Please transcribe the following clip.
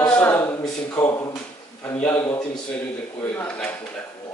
Sada, mislim, kao, pa ni ja ne gotivim sve ljude koji neku.